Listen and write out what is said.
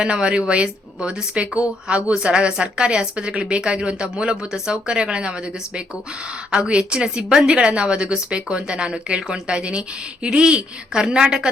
ಒದಗಿಸ್ಬೇಕು ಹಾಗೂ ಸರ್ಕಾರಿ ಆಸ್ಪತ್ರೆಗಳಿಗೆ ಬೇಕಾಗಿರುವಂಥ ಮೂಲಭೂತ ಸೌಕರ್ಯಗಳನ್ನು ಒದಗಿಸಬೇಕು ಹಾಗೂ ಹೆಚ್ಚಿನ ಸಿಬ್ಬಂದಿಗಳನ್ನು ಒದಗಿಸಬೇಕು ಅಂತ ನಾನು ಕೇಳ್ಕೊಳ್ತಾ ಇದ್ದೀನಿ. ಇಡೀ ಕರ್ನಾಟಕ.